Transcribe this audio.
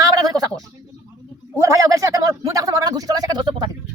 বেটা ধরে কোসা কোস। উয়ার ভাই গেছে একটা মোর মুই তাকে মোর বেটা ঘুষি চলাছে একটা ধরছে পোতাটি।